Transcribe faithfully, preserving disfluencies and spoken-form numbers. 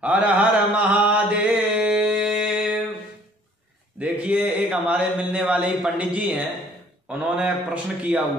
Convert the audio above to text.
हर हर महादेव। देखिए, एक हमारे मिलने वाले ही पंडित जी हैं, उन्होंने प्रश्न किया हुआ।